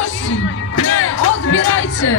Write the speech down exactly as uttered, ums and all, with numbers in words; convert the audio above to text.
Nie odbierajcie!